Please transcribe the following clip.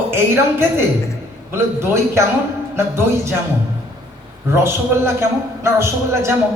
এইরকম খেতে? বলে দই কেমন? না দই যেমন। রসগোল্লা কেমন? না রসগোল্লা যেমন।